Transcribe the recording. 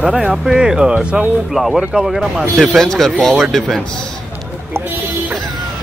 दादा यहाँ पे ऐसा वो फ्लावर का वगैरह मार्केट डिफेंस कर, फॉरवर्ड डिफेंस।